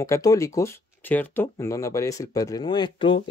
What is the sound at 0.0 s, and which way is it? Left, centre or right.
Speech, centre.